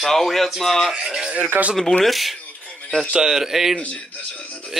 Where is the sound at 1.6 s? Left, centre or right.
Right.